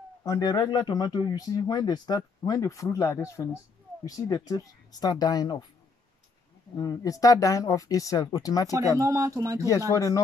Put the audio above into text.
On the regular tomato, you see when the fruit like this finish, you see the tips start dying off. It start dying off itself automatically. For the normal tomato Yes, for the